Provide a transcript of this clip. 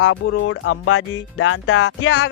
Abu road, Ambaji, Danta, ત્યાં.